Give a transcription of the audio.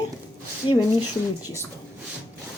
І вимішую тісто.